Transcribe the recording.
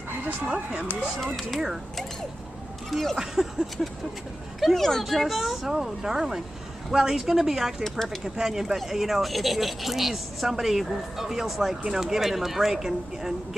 I just love him. He's so dear. You are just so darling. Well, he's going to be actually a perfect companion, but, you know, if you please somebody who feels like, you know, giving him a break and